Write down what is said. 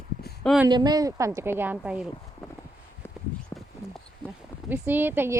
เออ เดี๋ยวแม่ปั่นจักรยานไปลูก นะ วิซี่แต่เย็น